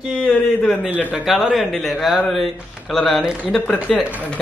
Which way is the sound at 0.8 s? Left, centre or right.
Right.